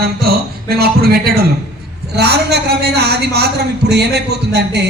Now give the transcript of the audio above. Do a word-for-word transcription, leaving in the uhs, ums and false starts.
తో మేము అప్పుడు పెట్టేటోళ్ళం. రానున్న క్రమేణా అది మాత్రం ఇప్పుడు ఏమైపోతుందంటే.